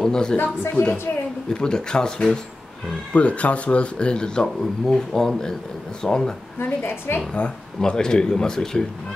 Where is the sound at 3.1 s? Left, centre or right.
Left.